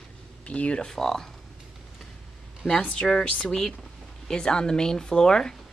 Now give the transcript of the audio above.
Beautiful. Master suite is on the main floor.